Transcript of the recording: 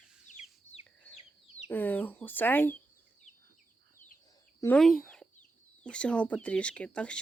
Гусей. Ну й всього потрішки. Так що.